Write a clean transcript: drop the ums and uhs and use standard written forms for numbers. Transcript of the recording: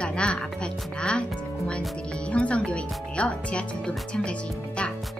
나 아파트나 공원들이 형성되어 있는데요. 지하철도 마찬가지입니다.